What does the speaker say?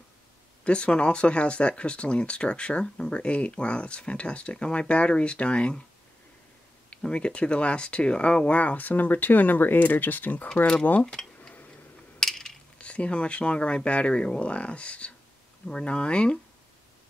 This one also has that crystalline structure. Number 8. Wow, that's fantastic. Oh, my battery's dying. Let me get through the last two. Oh, wow. So number 2 and number 8 are just incredible. Let's see how much longer my battery will last. Number 9.